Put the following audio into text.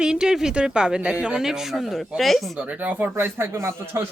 প্রিন্টের ভিতরে পাবেন, দেখেন অনেক সুন্দর। প্রাইস সুন্দর। এটা অফার প্রাইস থাকবে মাত্র 600।